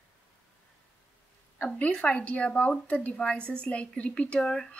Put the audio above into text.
A brief idea about the devices like repeater,